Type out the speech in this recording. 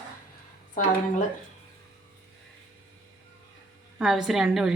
സാധനങ്ങൾ ആവശ്യത്തിന് എണ്ണ.